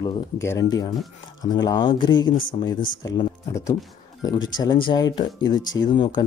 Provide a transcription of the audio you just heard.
ഗ്യാരണ്ടിയാണ്. നിങ്ങൾ ആഗ്രഹിക്കുന്ന സമയത്ത് സ്ഖലനം നടത്തും. ഒരു ചലഞ്ചായിട്ട് ഇത് ചെയ്തു നോക്കാൻ.